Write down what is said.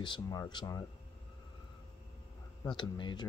Some marks on it. Nothing major.